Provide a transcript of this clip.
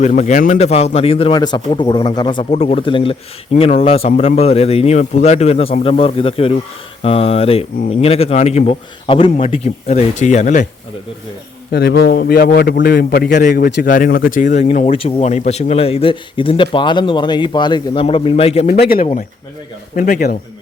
വരുമ്പോൾ ഗവൺമെൻറ് ഭാഗത്ത് നിന്ന് അടിയന്തരമായിട്ട് സപ്പോർട്ട് കൊടുക്കണം. കാരണം സപ്പോർട്ട് കൊടുത്തില്ലെങ്കിൽ ഇങ്ങനെയുള്ള സംരംഭകർ, ഇനി പുതുതായിട്ട് വരുന്ന സംരംഭകർക്ക് ഇതൊക്കെ ഒരു അതെ, ഇങ്ങനെയൊക്കെ കാണിക്കുമ്പോൾ അവരും മടിക്കും അതെ ചെയ്യാൻ, അല്ലേ? അതെ, ഇപ്പോൾ വ്യാപകമായിട്ട് പുള്ളി പണിക്കാരെയൊക്കെ വെച്ച് കാര്യങ്ങളൊക്കെ ചെയ്ത് ഇങ്ങനെ ഓടിച്ചു പോവാണ്. ഈ പശുക്കളെ ഇതിന്റെ പാലെന്ന് പറഞ്ഞാൽ ഈ പാല് നമ്മുടെ മിൽമയ്ക്കല്ലേ പോണേ? മിൽമയ്ക്കാണോ?